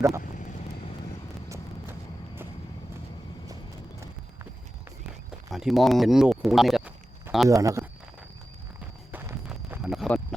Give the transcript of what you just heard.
ที่มองเห็นลูกหูเนี่ย เรือนะครับ นะครับ